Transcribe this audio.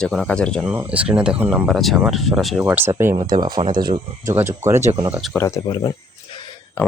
যে কোনো কাজের জন্য স্ক্রিনে দেখুন নাম্বার আছে আমার, সরাসরি হোয়াটসঅ্যাপে, ইমোতে বা ফোনেতে যোগাযোগ করে যে কোনো কাজ করাতে পারবেন।